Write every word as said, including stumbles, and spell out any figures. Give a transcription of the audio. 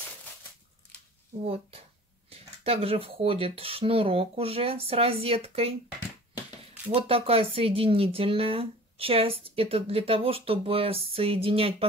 Вот. Также входит шнурок уже с розеткой. Вот такая соединительная часть. Это для того, чтобы соединять.